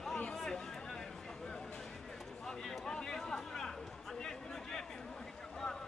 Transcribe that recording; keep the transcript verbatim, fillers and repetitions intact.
Prinsul.